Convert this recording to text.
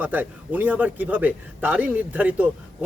মাথায় উনি আবার কিভাবে তারই নির্ধারিত।